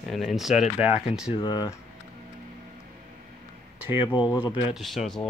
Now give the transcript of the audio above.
And inset it back into the table a little bit just so it's a little